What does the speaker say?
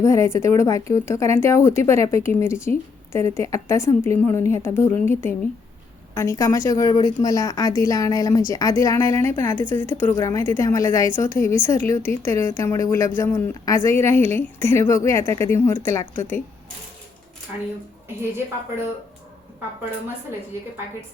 भरायचं तेवढं बाकी होतं, कारण तेव्हा होती बऱ्यापैकी मिरची, तर ते आत्ता संपली म्हणून हे आता भरून घेते मी. आणि कामाच्या गडबडीत मला आधीला आणायला, म्हणजे आधीला आणायला नाही, पण आधीचा जिथे प्रोग्राम आहे तिथे आम्हाला जायचं होतं हे विसरली होती, तर त्यामुळे गुलाबजामुन आजही राहिले. तर बघूया आता कधी मुहूर्त लागतो ते. आणि हे जे पापड मसाल्याचे जे काही पॅकेट्स.